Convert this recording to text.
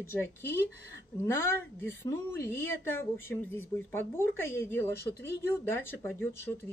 Пиджаки на весну, лето. В общем, здесь будет подборка. Я делала шот-видео, дальше пойдет шот-видео.